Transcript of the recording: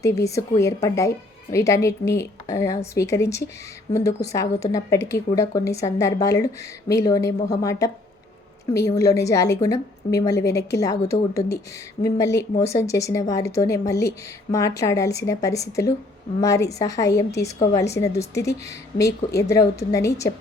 విసుగు ఏర్పడ్డాయి. వీటన్నిటిని స్వీకరించి ముందుకు సాగుతున్నప్పటికీ కూడా కొన్ని సందర్భాలలో మీలోని మొహమాటం, మీలోని జాలిగుణం మిమ్మల్ని వెనక్కి లాగుతూ ఉంటుంది. మిమ్మల్ని మోసం చేసిన వారితోనే మళ్ళీ మాట్లాడాల్సిన పరిస్థితులు, మరి సహాయం తీసుకోవాల్సిన దుస్థితి మీకు ఎదురవుతుందని.